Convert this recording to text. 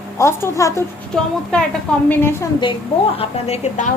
অষ্টধাতুর চমৎকার একটা কম্বিনেশন দেখবো আপনাদেরকে। দারুণ।